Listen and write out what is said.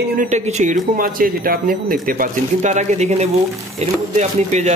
ইউনিটটা কিছু এরকম আছে যেটা আপনি এখন দেখতে পাচ্ছেন, কিন্তু তার আগে দেখে নেব এর মধ্যে আপনি পেয়ে যাচ্ছেন।